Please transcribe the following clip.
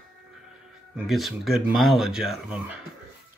And get some good mileage out of them.